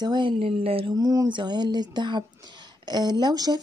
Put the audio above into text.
زوال للهموم، زوال للتعب. لو شاف.